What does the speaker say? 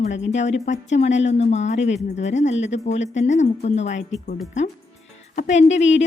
മുളകിന്റെ ആ ഒരു പച്ചമണലൊന്ന് മാറി വരുന്നത് വരെ നല്ലതുപോലെ തന്നെ നമുക്കൊന്ന് വഴറ്റി കൊടുക്കാം. അപ്പോൾ എന്റെ വീഡിയോ